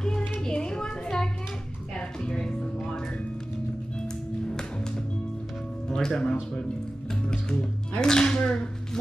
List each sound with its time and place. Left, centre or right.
0.5 s a sound: left
2.0 s music: left
4.5 s music: centre
5.9 s speech: centre
8.0 s speech: centre